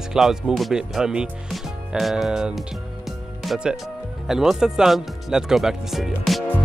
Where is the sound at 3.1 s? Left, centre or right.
Centre.